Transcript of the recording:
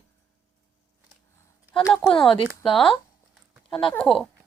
현아코는 어딨어? 현아코.